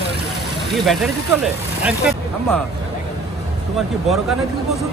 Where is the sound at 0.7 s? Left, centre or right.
Centre.